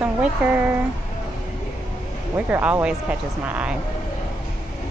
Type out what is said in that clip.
Some wicker. Wicker always catches my eye.